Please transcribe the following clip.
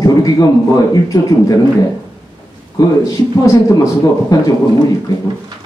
교류기금 뭐 1조쯤 되는데 그 10%만 써도 북한 정부는 무너질 거예요.